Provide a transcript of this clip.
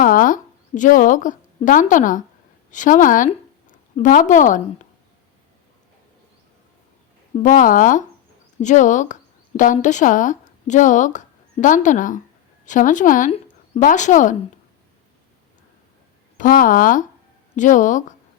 যোগ দন্তন সমান ভবন। ব যোগ দন্ত স যোগ দন্তন সমান সমান বসন। ভ যোগ।